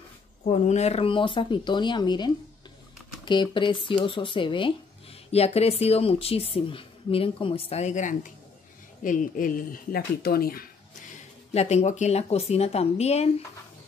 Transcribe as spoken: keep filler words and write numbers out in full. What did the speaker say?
Con una hermosa fitonia, miren qué precioso se ve. Y ha crecido muchísimo. Miren cómo está de grande el, el, la fitonia. La tengo aquí en la cocina también.